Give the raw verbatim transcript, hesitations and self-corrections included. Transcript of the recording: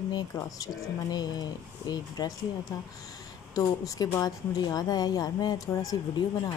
Cross stitch से मैंने एक ड्रेस लिया था, तो उसके बाद मुझे याद आया यार मैं थोड़ा सी वीडियो बना।